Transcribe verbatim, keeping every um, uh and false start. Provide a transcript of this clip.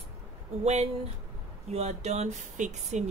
When you are done fixing.